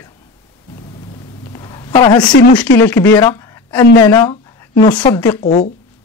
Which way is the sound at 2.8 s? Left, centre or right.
Centre.